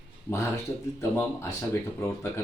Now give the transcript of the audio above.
महाराष्ट्रातील तमाम आशा गटप्रवर्तकांना.